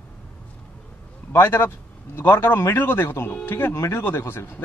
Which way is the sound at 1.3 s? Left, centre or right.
Left.